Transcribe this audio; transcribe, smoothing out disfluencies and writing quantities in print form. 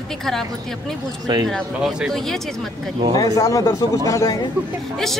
खराब होती है, अपनी भोजपुरी खराब होती है, तो ये चीज मत करिए। नए साल में दर्शकों कुछ कहना चाहेंगे? इस।